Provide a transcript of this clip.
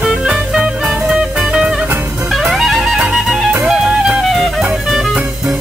(no speech)